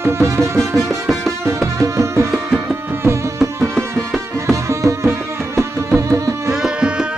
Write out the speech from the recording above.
(no speech)